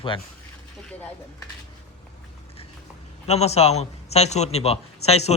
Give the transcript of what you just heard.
เพื่อน เป็นจะได้แบบ เรามาซองใส่ชุดนี่บ่ใส่ชุด